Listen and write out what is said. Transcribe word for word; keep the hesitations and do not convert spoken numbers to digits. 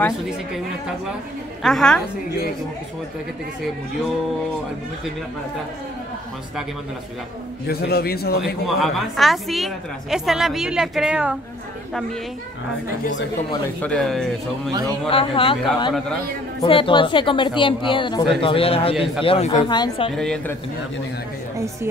Eso dicen que hay una estatua. Ajá. Que, como que son esta gente que se murió al momento de mirar para atrás, cuando se estaba quemando la ciudad. Yo se lo vi en Sodoma. Es como avanza. Ah, sí, está en la Biblia, creo. También. Ah, es como, es como la historia de Sodoma y Gomorra, que el que miraba para atrás se, se convertía en piedra. Porque todavía las advirtieron. Ajá, en sal. Mira, ahí entretenida tienen aquella. Ay, sí.